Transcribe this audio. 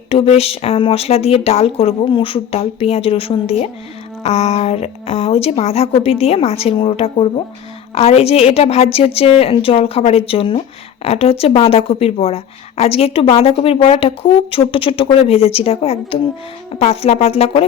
একটু বেশ মশলা দিয়ে ডাল করব, মুসুর ডাল পেঁয়াজ রসুন দিয়ে, আর ওই যে বাঁধাকপি দিয়ে মাছের মুড়োটা করব। আর এই যে এটা ভাজছি হচ্ছে জল খাবারের জন্য, এটা হচ্ছে বাঁধাকপির বড়া। আজকে একটু বাঁধাকপির বড়াটা খুব ছোট্ট ছোট্ট করে ভেজেছি, দেখো একদম পাতলা পাতলা করে।